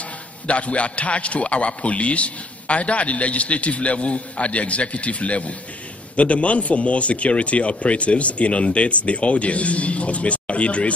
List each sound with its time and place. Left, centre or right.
0.5 s a man's voice: left